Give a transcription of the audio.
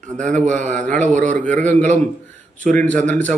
அதனால் ஒரு ஒரு கிரகங்களும் சூரியன், சந்திரன்,